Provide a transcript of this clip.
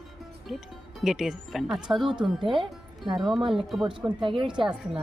గట్టిగా చెప్పండి. చదువుతుంటే నా రోమాలు లెక్కబొడుచుకొని తెగేడ్ చేస్తున్నారు.